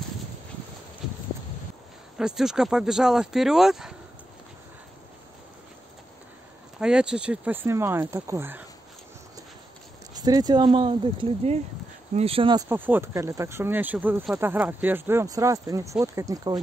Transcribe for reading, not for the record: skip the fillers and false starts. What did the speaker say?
Растюшка побежала вперед, а я чуть-чуть поснимаю такое. Встретила молодых людей, они еще нас пофоткали, так что у меня еще будут фотографии. Я ж вдвоем с Растой, не фоткать никого.